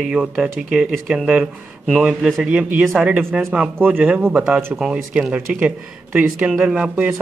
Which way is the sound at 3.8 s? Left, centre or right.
Right.